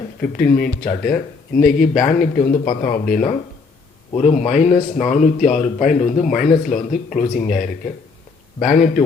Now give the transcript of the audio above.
15 minute chart. இன்றைக்கி bank Nifty வந்து பார்த்தோம் அப்படின்னா ஒரு -406 பாயிண்ட் வந்து மைனஸில் வந்து க்ளோசிங் ஆகிருக்கு. Bank Nifty.